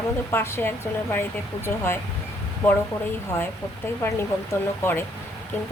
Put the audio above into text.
আমাদের পাশে একজনের বাড়িতে পুজো হয়, বড় করেই হয়, প্রত্যেকবার নিমন্ত্রণ করে, কিন্তু।